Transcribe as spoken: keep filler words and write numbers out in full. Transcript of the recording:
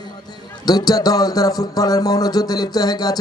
দুইটা দল তারা ফুটবলের মৌন যুদ্ধে লিপ্ত হয়ে গেছে।